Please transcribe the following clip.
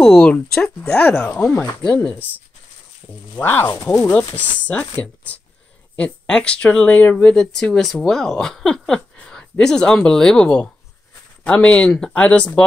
Ooh, check that out. Oh my goodness. Wow, hold up a second. An extra layer with it too as well. This is unbelievable. I mean, I just bought